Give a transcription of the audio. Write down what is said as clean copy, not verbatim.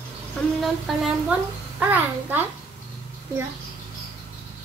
Kamu nonton handphone keren kan? Ya.